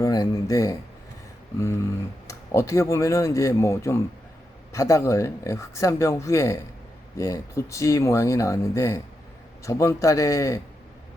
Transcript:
드러냈는데, 어떻게 보면은 이제 뭐 좀 바닥을 흑산병 후에 도찌 모양이 나왔는데, 저번 달에